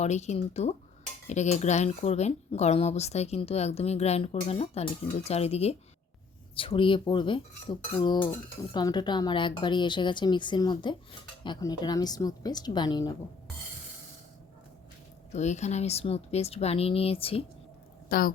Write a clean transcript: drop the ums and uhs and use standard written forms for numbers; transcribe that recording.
পরে কিন্তু এটাকে গ্রাইন্ড করবেন, গরম অবস্থায় কিন্তু একদমই গ্রাইন্ড করবেন না, তাহলে কিন্তু চারিদিকে ছড়িয়ে পড়বে। তো পুরো টমেটোটা আমার একবারই এসে গেছে মিক্সির মধ্যে। এখন এটার আমি স্মুথ পেস্ট বানিয়ে নেব। তো এখানে আমি স্মুথ পেস্ট বানিয়ে নিয়েছি। তাও।